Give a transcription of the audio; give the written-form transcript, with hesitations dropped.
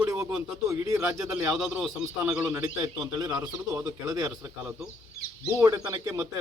ಹೋಗುವಂಥದ್ದು ಇಡೀ ರಾಜ್ಯದಲ್ಲಿ ಯಾವುದಾದ್ರೂ ಸಂಸ್ಥಾನಗಳು ನಡೀತಾ ಇತ್ತು ಅಂತ ಹೇಳಿದ್ರೆ ಅರಸರದು, ಅದು ಕೆಳದಿ ಅರಸರ ಕಾಲದ್ದು. ಭೂ ಒಡೆತನಕ್ಕೆ ಮತ್ತು.